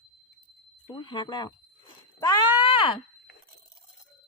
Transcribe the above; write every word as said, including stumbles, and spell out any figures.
อุ้ยหักแล้ว จ้า